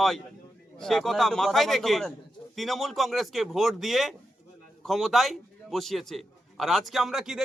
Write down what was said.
হয় সে কথা মাথায় রেখে তৃণমূল কংগ্রেসকে ভোট দিয়ে ক্ষমতায় বসিয়েছে। আর আজকে আমরা কি